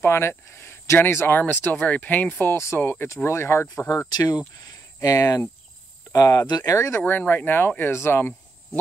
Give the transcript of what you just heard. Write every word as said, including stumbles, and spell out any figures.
On it. Jenny's arm is still very painful, so it's really hard for her too. And uh, the area that we're in right now is um,